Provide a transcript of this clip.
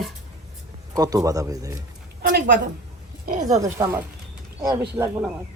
কত বাদাম হয়ে যাবে? অনেক বাদাম, এ যথেষ্ট আমার, এর বেশি লাগবে না আমার।